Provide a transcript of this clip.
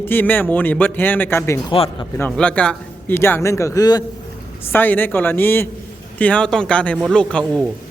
ที่แม่หมูนี่เบิดแฮงในการเบ่งคลอดครับพี่น้อง แล้วก็อีกอย่างหนึ่งก็คือ ใส่ในกรณีที่เฮาต้องการให้มดลูกเข้าอู่